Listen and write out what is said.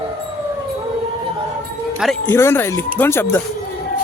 अरे, हिरोईन राहिली, दोन शब्द.